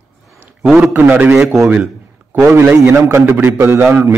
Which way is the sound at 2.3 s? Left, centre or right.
Right.